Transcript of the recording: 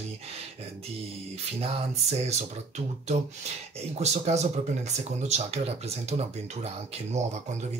Di finanze soprattutto. E in questo caso proprio nel secondo chakra rappresenta un'avventura anche nuova. Quando vi